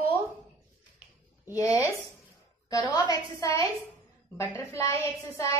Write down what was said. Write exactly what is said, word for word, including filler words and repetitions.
Yes, करो आप exercise, butterfly exercise.